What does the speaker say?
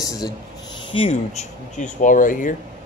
This is a huge juice wall right here.